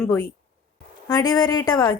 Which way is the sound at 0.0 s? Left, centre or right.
Centre.